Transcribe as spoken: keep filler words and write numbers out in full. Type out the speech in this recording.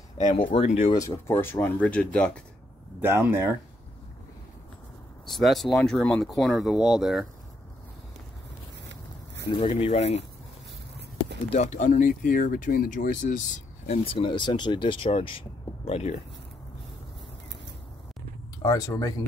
And what we're gonna do is, of course, run rigid duct down there. So that's the laundry room on the corner of the wall there. And we're gonna be running the duct underneath here between the joists, and it's gonna essentially discharge right here. All right, so we're making